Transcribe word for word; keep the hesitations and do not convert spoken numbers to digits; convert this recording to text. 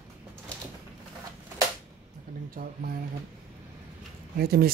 แล้วก็ดึงจอออกมานะครับ อันนี้จะมี